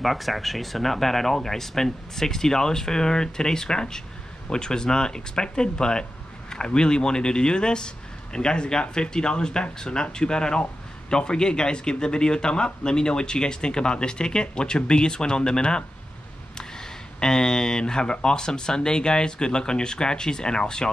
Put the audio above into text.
Bucks actually, so not bad at all, guys. Spent $60 for today's scratch, which was not expected, but I really wanted to do this. And guys, I got $50 back, so not too bad at all. Don't forget, guys, give the video a thumb up. Let me know what you guys think about this ticket. What's your biggest win on the Manap? And have an awesome Sunday, guys. Good luck on your scratchies, and I'll see y'all.